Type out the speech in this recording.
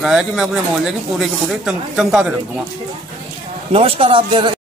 है कि मैं अपने मोहल्ले की पूरे के पूरे चमका के रख दूंगा। नमस्कार, आप देख।